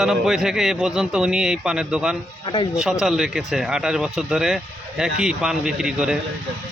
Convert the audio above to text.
95 থেকে এ পর্যন্ত উনি এই পানের দোকান সচল রেখেছে। 28 বছর ধরে একই পান বিক্রি করে।